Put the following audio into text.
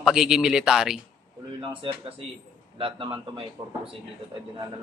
Pagiging military? Tuloy lang, sir, kasi lahat naman to may purpose eh. Dito tayo dinala.